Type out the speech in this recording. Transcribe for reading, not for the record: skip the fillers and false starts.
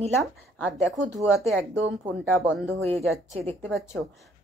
নিলাম। আর দেখো ধোয়াতে একদম ফোনটা বন্ধ হয়ে যাচ্ছে, দেখতে পাচ্ছ?